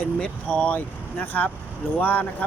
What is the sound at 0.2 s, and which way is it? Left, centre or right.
Speech, centre.